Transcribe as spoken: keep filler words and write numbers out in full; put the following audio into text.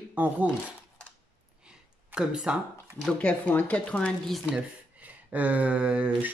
En rose. Comme ça. Donc, elles font un quatre-vingt-dix-neuf. Euh, je